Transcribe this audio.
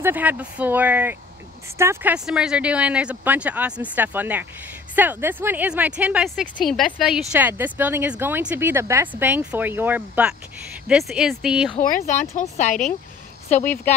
I've had before, stuff customers are doing. There's a bunch of awesome stuff on there. So this one is my 10 by 16 best value shed. This building is going to be the best bang for your buck. This is the horizontal siding. So we've got